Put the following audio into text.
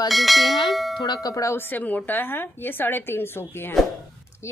बाजू के हैं, थोड़ा कपड़ा उससे मोटा है। ये 350 के हैं।